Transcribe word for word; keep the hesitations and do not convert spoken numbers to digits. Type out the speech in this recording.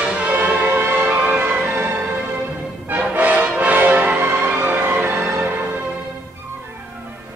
(no speech)